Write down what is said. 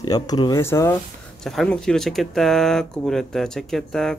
옆으로 해서, 자, 발목 뒤로 제꼈다 구부렸다 제꼈다.